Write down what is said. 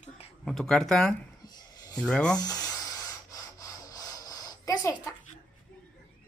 O tu carta. Y luego. ¿Qué es esta?